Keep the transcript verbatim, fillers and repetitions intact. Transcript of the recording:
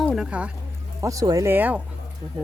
นะคะเพราะสวยแล้วโอ้โห